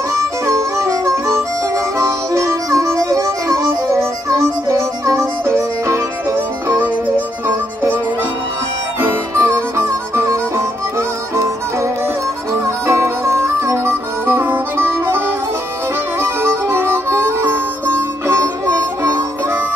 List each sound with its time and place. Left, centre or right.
0.1 s harmonica: right
6.8 s music: right
9.0 s music: right
12.8 s harmonica: right
16.2 s music: right